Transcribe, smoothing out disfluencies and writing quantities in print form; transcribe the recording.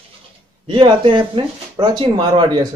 ये आते हैं अपने प्राचीन मारवाड़ रियासत।